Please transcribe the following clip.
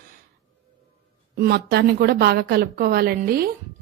మొత్తాన్ని కూడా బాగా కలుపుకోవాలండి.